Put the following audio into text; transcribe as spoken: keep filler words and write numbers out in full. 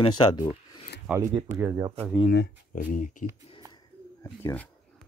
Condensador. Aí eu liguei pro Gesiel pra vir, né? Pra vir aqui. Aqui, ó.